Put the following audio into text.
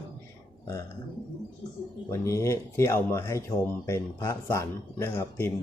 วันนี้ที่เอามาให้ชมเป็นพระสันนะครับพิมพ์